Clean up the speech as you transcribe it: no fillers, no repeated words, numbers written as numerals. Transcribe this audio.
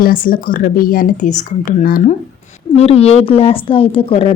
గ్లాసుల కొర్ర బియ్యాన్ని తీసుకుంటున్నాను. మీరు ఏ గ్లాస్తో అయితే కొర్ర